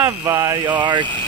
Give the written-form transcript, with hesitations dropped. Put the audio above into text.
Nova York.